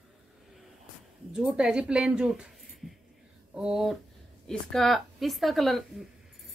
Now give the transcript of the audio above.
Jute है जी, plane jute, और इसका पिस्ता कलर।